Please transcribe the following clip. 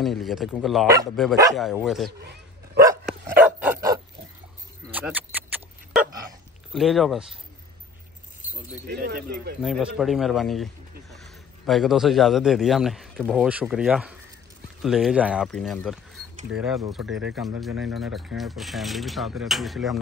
नहीं लिए थे क्योंकि लाल डब्बे बच्चे आए हुए थे। ले जाओ बस। नहीं बस बड़ी मेहरबानी जी। भाई को दोस्तों इजाज़त दे दी हमने कि बहुत शुक्रिया, ले जाएं आप इन्हें अंदर। डेरा है दोस्तों, डेरे के अंदर जो है इन्होंने रखे हुए हैं, पर फैमिली भी साथ रहती है इसलिए हमने।